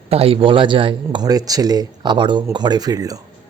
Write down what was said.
তাই বলা যায় ঘরের ছেলে আবারও ঘরে ফিরল।